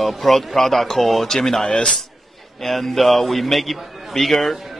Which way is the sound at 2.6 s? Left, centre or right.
Centre.